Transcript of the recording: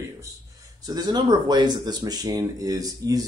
Use. So there's a number of ways that this machine is easy.